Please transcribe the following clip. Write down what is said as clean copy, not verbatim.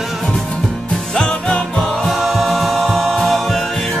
So no more will you.